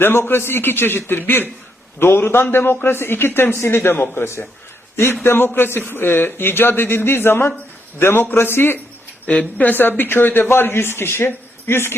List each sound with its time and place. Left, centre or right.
0.0 s a man's voice: left
2.0 s a man's voice: left
5.2 s a man's voice: left
9.2 s speech: left
9.6 s a man's voice: left